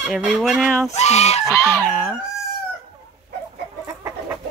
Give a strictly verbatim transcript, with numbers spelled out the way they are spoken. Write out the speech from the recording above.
Everyone else in the chicken house.